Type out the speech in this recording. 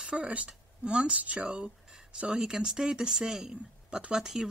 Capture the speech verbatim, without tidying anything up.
First wants Joe so he can stay the same, but what he